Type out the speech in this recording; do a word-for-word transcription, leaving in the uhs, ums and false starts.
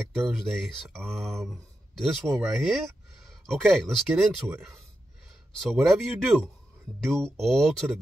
Thursdays. Um, this one right here. Okay, let's get into it. So whatever you do, do all to the